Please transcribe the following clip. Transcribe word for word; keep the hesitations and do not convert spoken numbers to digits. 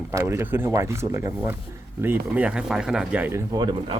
ไปวันนี้จะขึ้นให้ไวที่สุดแล้วกันเพราะว่ารีบไม่อยากให้ไฟล์ขนาดใหญ่ด้วยนะเพราะว่าเดี๋ยวมันอัพ